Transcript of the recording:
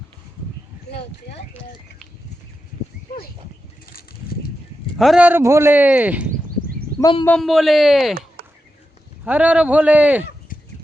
હર હર ભોલે, બમ બમ બોલે, હર હર ભોલે.